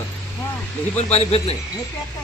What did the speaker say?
ही पण पाणी भेट नाही. हे.